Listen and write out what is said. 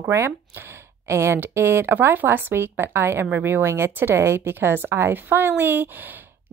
And it arrived last week, but I am reviewing it today because I finally